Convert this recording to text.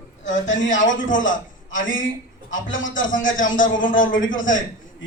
त्यांनी आवाज उठवला आणि आपल्या मतदारसंघाचे आमदार बबनराव लोणीकर साहेब.